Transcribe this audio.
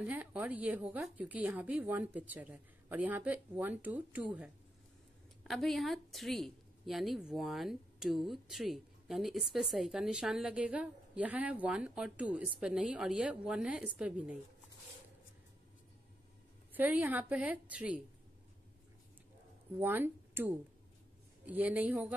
है और ये होगा क्योंकि यहाँ भी 1 पिक्चर है और यहाँ पे 1 2 2 है। अब यहाँ 3 यानी 1 2 3 यानी इस पे सही का निशान लगेगा। यहाँ है 1 और 2, इस पे नहीं, और ये 1 है, इस पे भी नहीं। फिर यहाँ पे है 3 1 2, ये नहीं होगा।